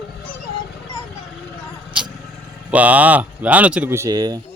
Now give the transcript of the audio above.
బా వ్యాన్ వచ్చింది ఖుషి.